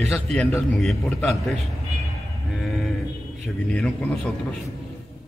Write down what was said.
Esas tiendas muy importantes se vinieron con nosotros.